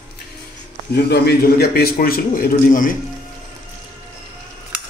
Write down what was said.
যোনটো আমি জলকীয়া পেষ্ট কৰিছিলোঁ, এইটো দিম আমি।